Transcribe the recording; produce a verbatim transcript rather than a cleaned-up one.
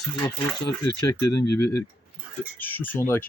Arkadaşlar erkek dediğim gibi er- şu sondaki.